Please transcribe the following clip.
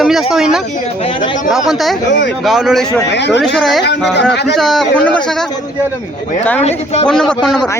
कमी जास्त होईल ना? गाव कोणतं आहे? गाव लोळेश्वर. लोलेश्वर आहे. तुमचा फोन नंबर सांगा. काय म्हणले? Phone number, phone number.